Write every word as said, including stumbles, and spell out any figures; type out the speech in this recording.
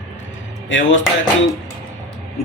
এই অবস্থায় একটু।